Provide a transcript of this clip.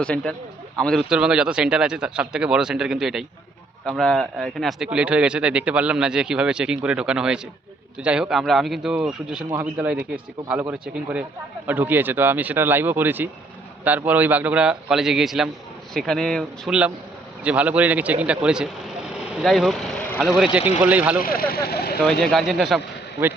Centre. আমাদের উত্তরবঙ্গে যত সেন্টার আছে সব থেকে বড় সেন্টার কিন্তু এটাই। তো আমরা এখানে আসতে একটু লেট হয়ে গেছে, তাই দেখতে পারলাম না যে কীভাবে চেকিং করে ঢোকানো হয়েছে। তো যাই হোক, আমি কিন্তু সূর্য সেন মহাবিদ্যালয়ে দেখে এসেছি, খুব ভালো করে চেকিং করে ঢুকিয়েছে। তো আমি সেটা লাইভও করেছি। তারপর ওই বাগডোগরা কলেজে গিয়েছিলাম, সেখানে শুনলাম যে ভালো করে নাকি চেকিংটা করেছে। যাই হোক, ভালো করে চেকিং করলেই ভালো। তো ওই যে গার্জেনরা সব ওয়েট।